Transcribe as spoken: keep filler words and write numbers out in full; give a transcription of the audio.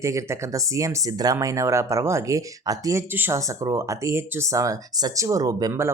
ರೀತಿಯಾಗಿರ್ತಕ್ಕಂಥ C M ಸಿದ್ದರಾಮಯ್ಯನವರ ಪರವಾಗಿ ಅತಿ ಹೆಚ್ಚು ಶಾಸಕರು, ಅತಿ ಹೆಚ್ಚು ಸ ಸಚಿವರು ಬೆಂಬಲ.